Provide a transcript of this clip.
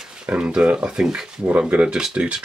And I think what I'm going to just do to